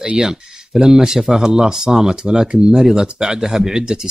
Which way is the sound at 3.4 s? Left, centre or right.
Centre.